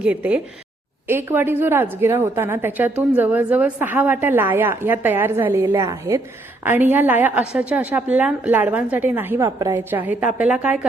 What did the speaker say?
घेते. एक वाटी जो राजगिरा होता ना, त्याच्यातून जवळजवळ 6 वाट्या लाया ह्या तयार झालेल्या आहेत. आणि ह्या लाया अशाच्या अशा आपल्याला लाडवांसाठी नाही वापरायच्या आहेत. तर आपल्याला काय